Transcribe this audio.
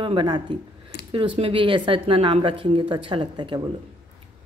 मैं बनाती, फिर उसमें भी ऐसा इतना नाम रखेंगे तो अच्छा लगता है क्या बोलो।